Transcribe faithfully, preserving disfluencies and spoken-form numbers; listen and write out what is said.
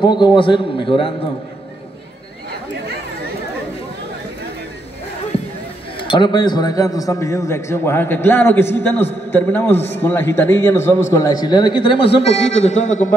Poco vamos a ir mejorando. Ahora pues por acá nos están pidiendo de Acción Oaxaca. Claro que sí, ya nos terminamos con la gitanilla, nos vamos con la chilena. Aquí tenemos un poquito de todo, compadre.